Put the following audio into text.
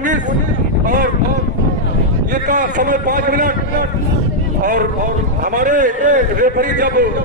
19 और ये का समय 5 मिनट और हमारे रेफरी जब।